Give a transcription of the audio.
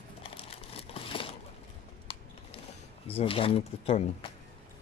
זה דם קטן.